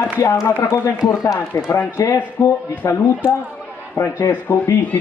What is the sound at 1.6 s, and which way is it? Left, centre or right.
Speech, left.